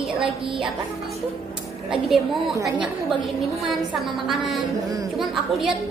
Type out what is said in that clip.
Lagi apa namanya tuh? Lagi demo. Tadinya aku mau bagiin minuman sama makanan. Cuman aku lihat.